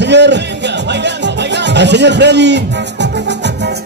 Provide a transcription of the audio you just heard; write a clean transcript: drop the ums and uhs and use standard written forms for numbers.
Al señor Freddy.